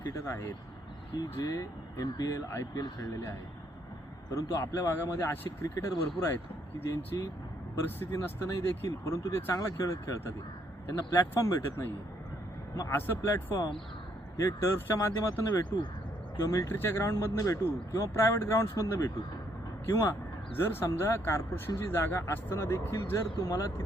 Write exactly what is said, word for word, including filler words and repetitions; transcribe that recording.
Cricketer आहेत की जे M P L, I P L खेळलेले आहेत, परंतु आपल्या भागामध्ये असे क्रिकेटर भरपूर आहेत की ज्यांची परिस्थिती नसतानाही देखील परंतु ते चांगला खेळ खेळतात आहे. त्यांना प्लॅटफॉर्म भेटत नाही आहे. मग असं प्लॅटफॉर्म हे टर्फच्या माध्यमातून भेटू किंवा मिलिटरीच्या ग्राउंडमधनं भेटू किंवा प्रायव्हेट ग्राउंड्समधनं भेटू किंवा जर समजा कॉर्पोरेशनची जागा असताना देखील जर तुम्हाला ती.